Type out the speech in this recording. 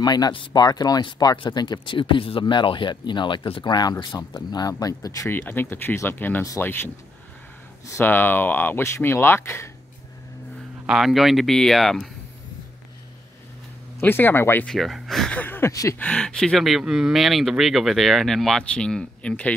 Might not spark. It only sparks, I think, if two pieces of metal hit, you know, like there's a ground or something. I don't think the tree, I think the tree's like an insulation. So, wish me luck. I'm going to be, at least I got my wife here. She's going to be manning the rig over there and then watching in case.